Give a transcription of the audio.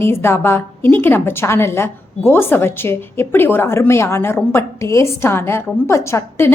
தாபா. இன்னைக்கு நம்ம சேனலில் கோஸை வச்சு எப்படி ஒரு அருமையான, ரொம்ப டேஸ்டான, ரொம்ப சட்டுன்னு